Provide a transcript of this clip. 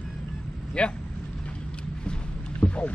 Yeah. Oh.